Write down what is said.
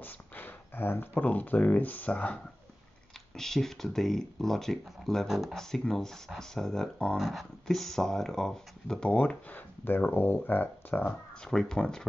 And what it'll do is shift the logic level signals so that on this side of the board they're all at 3.3.